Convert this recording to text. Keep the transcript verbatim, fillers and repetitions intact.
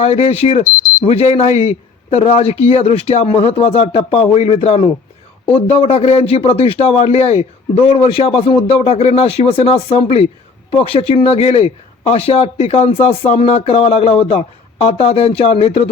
कायदेशीर विजय नाही, तर राजकीय दृष्ट्या महत्त्वाचा टप्पा होईल. मित्रांनो, उद्धव ठाकरे यांची प्रतिष्ठा वाढली आहे. दोन वर्षापासून उद्धव ठाकरेंना शिवसेना संपली, पक्षचिन्ह गेले अशा टीकांचा सामना करावा लागला होता. आता त्यांच्या नेतृत्व.